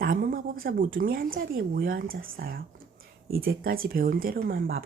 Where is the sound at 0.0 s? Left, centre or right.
Right.